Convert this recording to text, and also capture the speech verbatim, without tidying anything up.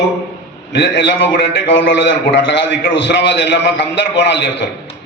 ఎల్లమ్మ గుడి అంటే గౌన్లో అనుకుంటారు, అట్లా కాదు. ఇక్కడ హుస్నాబాద్ ఎల్లమ్మకి అందరు బోనాలు చేస్తారు.